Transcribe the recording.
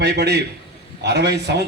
పైబడి 60 సంవత్సరాలు.